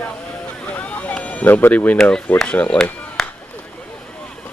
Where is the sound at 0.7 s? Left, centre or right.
Left.